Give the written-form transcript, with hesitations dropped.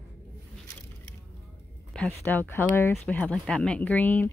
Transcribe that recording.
Pastel colors. We have like that mint green.